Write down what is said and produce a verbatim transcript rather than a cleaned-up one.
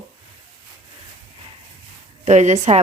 তো এই যে।